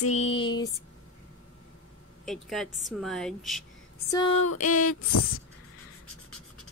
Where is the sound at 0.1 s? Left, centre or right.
Centre.